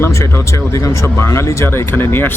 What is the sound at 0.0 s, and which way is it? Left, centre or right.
Speech, left.